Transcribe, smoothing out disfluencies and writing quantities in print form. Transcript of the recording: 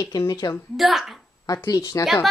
Этим мячом? Да. Отлично.